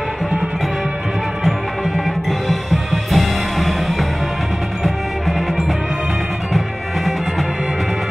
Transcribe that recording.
(no speech)